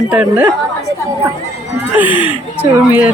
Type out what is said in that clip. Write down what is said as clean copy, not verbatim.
అంటాడు. చూడు మీరు.